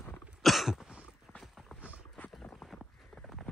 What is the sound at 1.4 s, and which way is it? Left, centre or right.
Clip-clop, centre.